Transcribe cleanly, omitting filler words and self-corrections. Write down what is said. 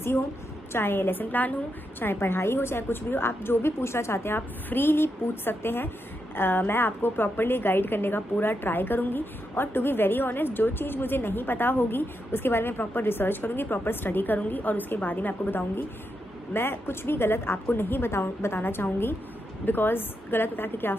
हो, चाहे lesson plan हो, चाहे पढ़ाई हो, चाहे कुछ भी हो, आप जो भी पूछना चाहते हैं आप फ्रीली पूछ सकते हैं। मैं आपको प्रॉपरली गाइड करने का पूरा ट्राई करूँगी। और to be very honest, जो चीज़ मुझे नहीं पता होगी उसके बारे में प्रॉपर रिसर्च करूँगी, प्रॉपर स्टडी करूँगी और उसके बाद ही मैं आपको बताऊँगी। मैं कुछ भी गलत आपको नहीं बताना चाहूँगी, because गलत बता के क्या।